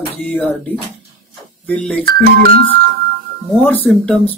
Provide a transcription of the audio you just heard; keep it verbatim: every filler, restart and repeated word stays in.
G E R D will experience more symptoms.